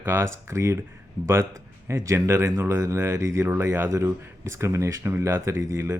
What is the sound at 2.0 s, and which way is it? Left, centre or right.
Speech, right.